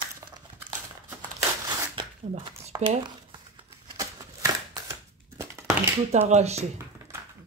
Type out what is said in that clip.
Ah bah, super. J'ai tout arraché.